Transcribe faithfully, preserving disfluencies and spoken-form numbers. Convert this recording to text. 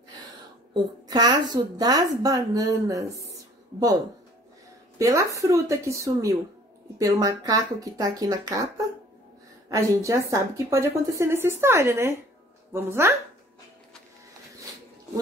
O caso das bananas. Bom, pela fruta que sumiu e pelo macaco que tá aqui na capa, a gente já sabe o que pode acontecer nessa história, né? Vamos lá? O